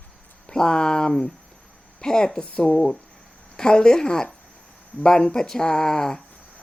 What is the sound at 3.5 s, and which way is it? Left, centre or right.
A woman's voice, centre.